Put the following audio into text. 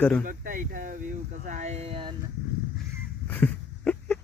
करून. बघता इथं व्ह्यू कसा आहे आणि.